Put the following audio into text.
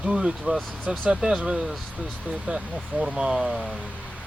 Дують вас. Це все теж ви стоїте. Ну, форма.